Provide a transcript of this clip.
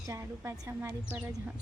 જાડુ પાછા મારી પર જ.